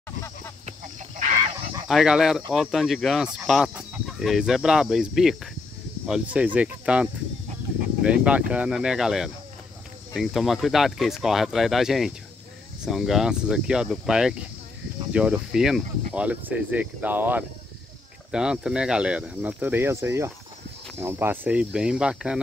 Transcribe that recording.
Aí, galera, olha o tanto de ganso, pato. Eles é brabo, eles bica. Olha pra vocês verem que tanto. Bem bacana, né, galera? Tem que tomar cuidado que eles correm atrás da gente. São gansos aqui, ó, do parque de Ouro Fino. Olha pra vocês verem que da hora. Que tanto, né, galera? Natureza aí, ó. É um passeio bem bacana.